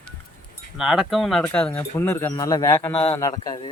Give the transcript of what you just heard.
நடக்கவும் நடக்காதுங்க, புண்ணு இருக்கிறதுனால வேகமாக நடக்காது.